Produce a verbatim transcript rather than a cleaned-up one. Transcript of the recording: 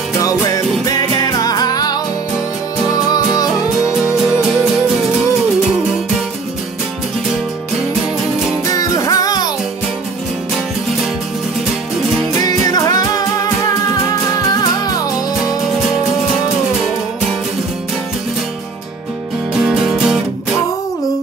Going digging a house. Mm, digging a house. Digging a house. I'm all